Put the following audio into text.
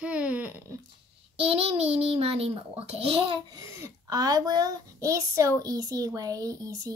Eeny, meeny, miny, mo. Okay. I will. It's so easy, very easy.